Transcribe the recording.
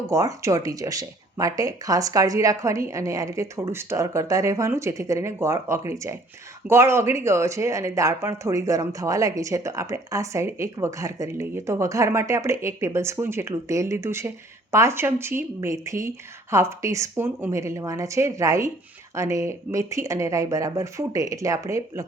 ગોળ ચોંટી જશે. માટે ખાસ કાળજી રાખવાની અને આ રીતે થોડું સ્ટર કરતા રહેવાનું, જેથી કરીને ગોળ ઓગળી જાય. ગોળ ઓગળી ગયો છે અને દાળ પણ થોડી ગરમ થવા લાગી છે, તો આપણે આ સાઈડ એક વઘાર કરી લઈએ. તો વઘાર માટે આપણે 1 ટેબલ સ્પૂન જેટલું તેલ લીધું છે. 5 ચમચી મેથી, હાફ ટીસ્પૂન ઉમેરી લેવાના છે રાઈ, અને મેથી અને રાઈ બરાબર ફૂટે એટલે આપણે.